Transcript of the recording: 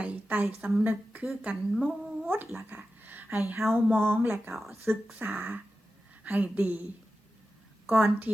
ใต้สำนึกคือกันหมดล่ะค่ะ ให้เฮามองและก็ศึกษาให้ดี ก่อนที่